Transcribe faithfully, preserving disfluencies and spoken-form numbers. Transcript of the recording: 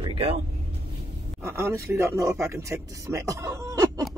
Here we go. I honestly don't know if I can take the smell.